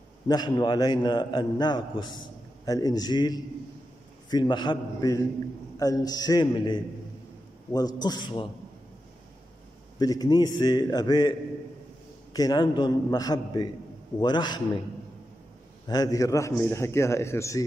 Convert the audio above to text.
نحن علينا أن نعكس الإنجيل في المحبة الشاملة والقصوى. بالكنيسة الآباء كان عندهم محبة ورحمة، هذه الرحمة اللي حكاها آخر شيء.